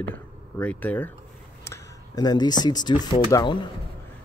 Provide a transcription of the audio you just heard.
Right there. And then these seats do fold down.